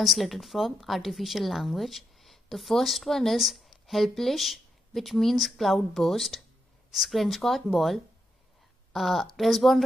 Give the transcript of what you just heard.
Translated from artificial language. The first one is Helplish, which means cloudburst, Screenshot ball, Resbon.